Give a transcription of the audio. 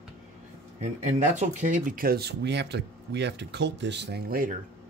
And that's okay because we have to coat this thing later.